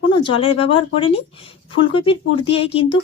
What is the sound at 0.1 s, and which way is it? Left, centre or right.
Speech, centre.